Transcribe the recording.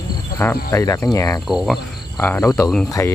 Đây là cái nhà của đối tượng thầy.